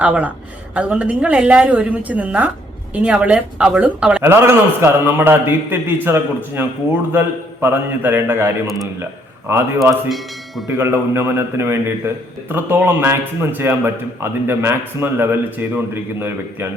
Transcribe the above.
അവളാ. അതുകൊണ്ട് നിങ്ങൾ എല്ലാവരും ഒരുമിച്ച് നിന്നാ ഇനി അവളും അവളെ. എല്ലാവർക്കും നമസ്കാരം. നമ്മുടെ ദീപ്തി ടീച്ചറെ കുറിച്ച് ഞാൻ കൂടുതൽ പറഞ്ഞു തരേണ്ട കാര്യമൊന്നുമില്ല. ആദിവാസി കുട്ടികളുടെ ഉന്നമനത്തിന് വേണ്ടിയിട്ട് എത്രത്തോളം മാക്സിമം ചെയ്യാൻ പറ്റും അതിന്റെ മാക്സിമം ലെവലിൽ ചെയ്തുകൊണ്ടിരിക്കുന്ന ഒരു വ്യക്തിയാണ്.